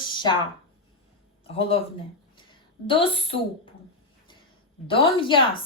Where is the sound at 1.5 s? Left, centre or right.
Centre.